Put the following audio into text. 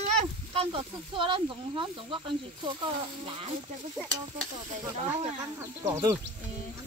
Con có thua thua lên giống hón giống có con chỉ thua có lá. Có tư.